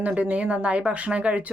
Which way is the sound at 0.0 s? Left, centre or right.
Right.